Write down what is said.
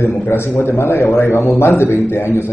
Democracia en Guatemala y ahora llevamos más de 20 años.